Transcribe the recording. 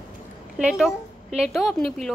लेटो लेटो अपनी पिलो।